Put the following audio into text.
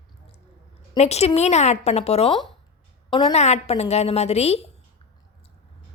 Next மீனை add பண்ண போகிறோம். ஒன்று ஒன்று ஆட் பண்ணுங்கள் இந்த மாதிரி.